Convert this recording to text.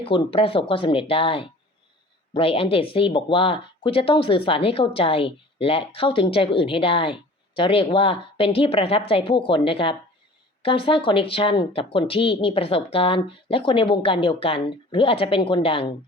คุณประสบความสำเร็จได้ ไบรอันเทรซี่บอกว่าคุณจะต้องสื่อสารให้เข้าใจ และเข้าถึงใจคนอื่นให้ได้ จะเรียกว่าเป็นที่ประทับใจผู้คนนะครับ การสร้าง connection กับคนที่มีประสบการณ์ และคนในวงการเดียวกัน หรืออาจจะเป็นคนดัง